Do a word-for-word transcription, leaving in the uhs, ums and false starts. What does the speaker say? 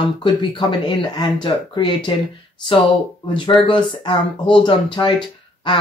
Could be coming in and uh, creating. So Virgos, um, hold on tight.